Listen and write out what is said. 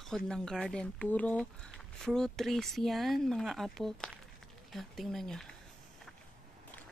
Bakod ng garden. Puro fruit trees yan, mga apple. Yan, tingnan nyo.